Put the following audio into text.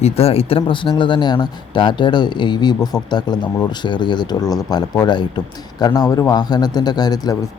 ഇത്തരം പ്രശ്നങ്ങൾ തന്നെയാണ് ടാറ്റയുടെ EV ഉപഭോക്താക്കൾ നമ്മളോട് ഷെയർ ചെയ്തിട്ടുള്ളത് പലപ്പോഴായിട്ടും. കാരണം അവർ വാഹനത്തിന്റെ കാര്യത്തിൽ അവർ